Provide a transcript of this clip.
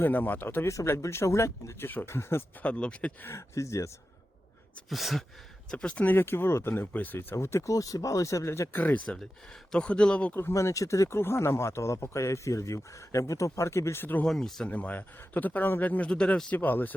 Наматав. Тобі що, блядь, більше гулять чи що? Спадло, блядь, піздець. Це просто ні в які ворота не вписується. Утекло, сібалося, блядь, як криса, блядь. То ходила вокруг мене чотири круга наматувала, поки я ефір вів. Як будто в парку більше другого місця немає. То тепер воно, блядь, між дерев сібалося.